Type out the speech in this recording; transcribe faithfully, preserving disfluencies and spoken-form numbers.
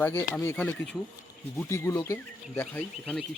আগে আমি এখানে কিছু গুটিগুলোকে দেখাই। এখানে কিছু।